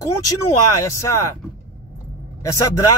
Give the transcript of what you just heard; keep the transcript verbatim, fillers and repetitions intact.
Continuar essa, essa draga.